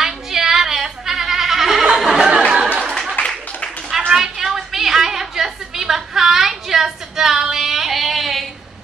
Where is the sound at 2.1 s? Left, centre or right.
Right.